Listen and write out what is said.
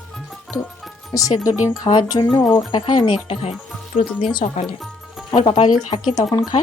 তো সেদ্ধ ডিম খাওয়ার জন্য ও একটা খায়, আমি একটা খাই প্রতিদিন সকালে। আর পাপা যদি থাকে তখন খায়।